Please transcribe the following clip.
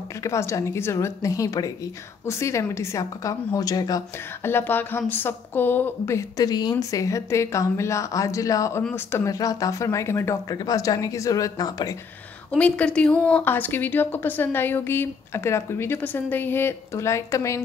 Doctor के पास जाने की ज़रूरत नहीं पड़ेगी, उसी रेमेडी से आपका काम हो जाएगा। अल्लाह पाक हम सबको बेहतरीन सेहत कामिला, आजिला और मुस्तमर्रा अता फ़रमाए कि हमें डॉक्टर के पास जाने की ज़रूरत ना पड़े। उम्मीद करती हूँ आज की वीडियो आपको पसंद आई होगी। अगर आपको वीडियो पसंद आई है तो लाइक, कमेंट।